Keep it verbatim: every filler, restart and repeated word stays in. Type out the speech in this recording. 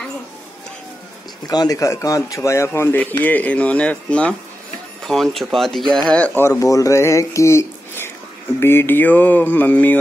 कहाँ दिखा, कहाँ छुपाया फ़ोन? देखिए इन्होंने अपना फ़ोन छुपा दिया है और बोल रहे हैं कि वीडियो मम्मी।